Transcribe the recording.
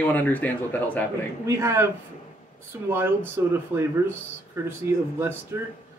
Understands what the hell's happening. We have some wild soda flavors, courtesy of Lester.